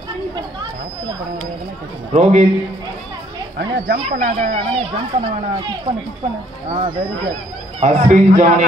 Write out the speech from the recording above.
Rohit. அண்ணா jump பண்ணாத, அண்ணா jump பண்ண வேணாம், கிக் பண்ணு, கிக் பண்ணு. Very good. Ashwin Johnny.